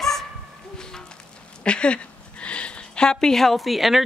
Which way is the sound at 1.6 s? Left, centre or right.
Left.